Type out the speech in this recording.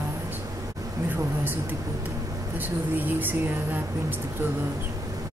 Μη φοβάσαι τίποτα, θα σε οδηγήσει η αγάπη ενστικτωδώς.